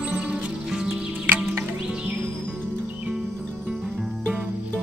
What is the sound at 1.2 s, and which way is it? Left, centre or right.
Music, right.